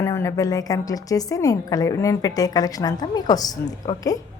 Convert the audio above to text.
ఉన్న bell icon click చేస్తే నేను పెట్టే కలెక్షన్ అంతా మీకు వస్తుంది. ఓకే.